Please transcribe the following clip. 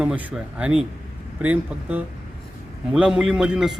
नमः शिवाय. आणि प्रेम फक्त मुलामुलीमध्ये नसून.